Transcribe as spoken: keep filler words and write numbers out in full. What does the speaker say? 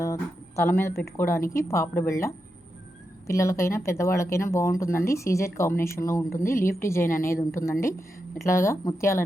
తల మీద పెట్టుకోవడానికి పాపడ బిళ్ళ. పిల్లలకైనా పెద్దవాళ్ళకైనా బాగుంటుందండి. సీజెడ్ కాంబినేషన్లో ఉంటుంది. లీఫ్ డిజైన్ అనేది ఉంటుందండి. ఇట్లాగా ముత్యాల.